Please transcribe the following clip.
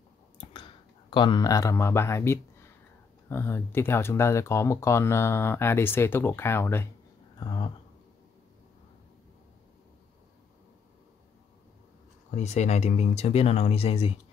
Con ARM 32 bit. Tiếp theo chúng ta sẽ có một con ADC tốc độ cao ở đây. Đó. Con IC này thì mình chưa biết nó là con IC gì.